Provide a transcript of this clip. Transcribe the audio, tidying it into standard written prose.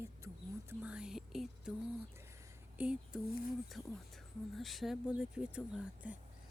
І тут має, і тут, і тут. От, вона ще буде квітувати.